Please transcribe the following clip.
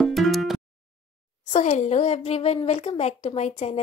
So hello everyone, welcome back to my channel.